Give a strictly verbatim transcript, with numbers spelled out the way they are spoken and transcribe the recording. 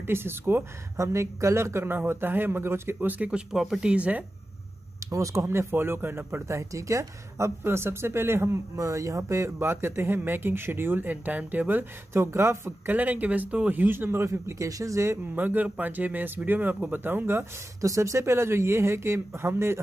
को हमने कलर करना होता है, मगर उसके उसके कुछ प्रॉपर्टीज़ है, उसको हमने फॉलो करना पड़ता है, ठीक है। अब सबसे पहले हम यहाँ पे बात करते हैं making schedule and time table। तो ग्राफ कलरिंग के वैसे तो huge number of applications है, मगर पाँच छः मैं इस वीडियो में आपको बताऊंगा। तो सबसे पहला जो ये है कि हमने।